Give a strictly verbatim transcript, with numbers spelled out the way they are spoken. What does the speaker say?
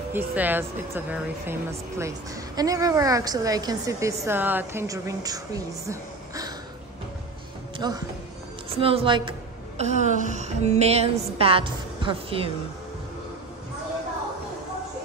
He says it's a very famous place. And everywhere actually I can see these uh, tangerine trees. Oh, smells like uh, men's bad perfume.